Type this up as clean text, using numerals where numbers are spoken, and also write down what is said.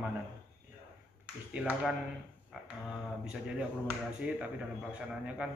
Istilah kan bisa jadi aglomerasi, tapi dalam pelaksanaannya kan.